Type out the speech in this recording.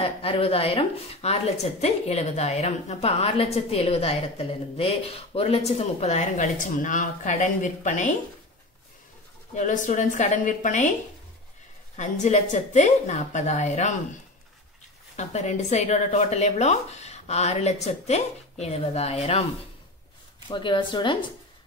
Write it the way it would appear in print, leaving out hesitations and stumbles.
60,000, 6,70,000. அப்போ 6,70,000த்திலிருந்து 1,30,000 கழிச்சோம்னா கடன் விற்பனை எவ்வளோ ஸ்டூடெண்ட்ஸ்? கடன் விற்பனை 5,40,000. அப்போ ரெண்டு சைடோட டோட்டல் எவ்வளோ? 6,70,000. ஓகேவா ஸ்டூடெண்ட்ஸ்?